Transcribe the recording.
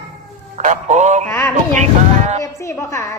ครับผม ค่ะมีหยังสิฝาก FC บ่ค่ะ